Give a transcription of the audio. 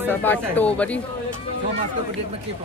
बाटोभरि।